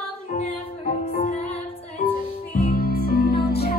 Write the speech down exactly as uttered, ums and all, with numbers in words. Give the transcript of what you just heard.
Never accept a defeat. No.